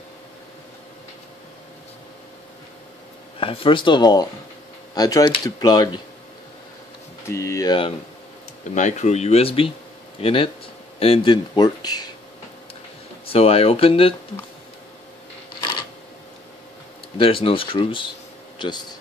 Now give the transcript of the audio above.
First of all, I tried to plug the micro USB in it and it didn't work. So I opened it. There's no screws, just